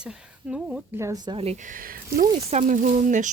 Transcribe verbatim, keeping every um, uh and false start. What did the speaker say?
Ну, от для азалій. Ну і саме головне,